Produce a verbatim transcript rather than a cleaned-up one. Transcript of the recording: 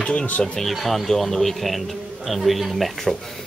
Doing something you can't do on the weekend and reading the Metro.